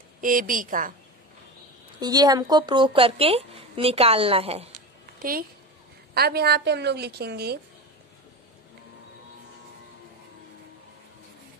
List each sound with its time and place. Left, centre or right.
0.2 s a woman's voice: right
2.0 s speech: centre
6.1 s a woman's voice: right